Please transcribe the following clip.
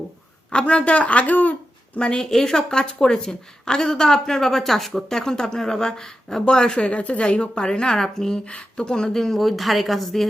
আপনার তো আগেও মানে এইসব কাজ করেছেন, আগে তো আপনার বাবা চাষ করতো, এখন তো আপনার বাবা বয়স হয়ে গেছে, যাই হোক পারে না, আর আপনি তো কোনোদিন ওই ধারে কাছ দিয়ে।